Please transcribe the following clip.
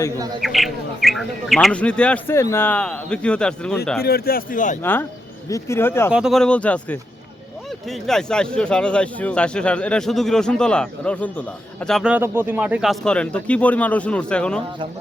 মানুষ নিতে আসছে না বিক্রি হতে আসছে, কোনটা? বিক্রি হতে আসছি ভাই। হ্যাঁ, বিক্রি হতে। কত করে বলছে আজকে? ঠিক নাই, 400 450। 400 450। এটা শুধু কি রসুন তোলা? রসুন তোলা। আচ্ছা, আপনারা তো প্রতি মাঠে কাজ করেন, তো কি পরিমাণ রসুন উঠছে এখনো?